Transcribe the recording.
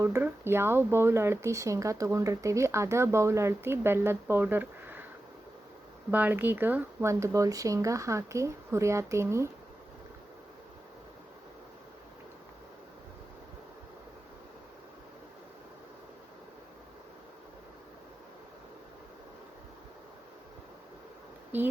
Powder ಯಾವ bowl ಅಳತಿ ಶೇಂಗಾ ತೊಗೊಂಡಿರ್ತೀವಿ ಅದ ಬೌಲ್ ಅಳತಿ ಬೆಲ್ಲದ ಪೌಡರ್. ಬಾಳ್ಗಿಗೆ ಒಂದು ಬೌಲ್ ಶೇಂಗಾ ಹಾಕಿ ಹುರಿಯಾತೇನಿ. ಈ.